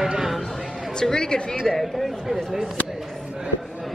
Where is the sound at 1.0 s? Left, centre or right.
Left.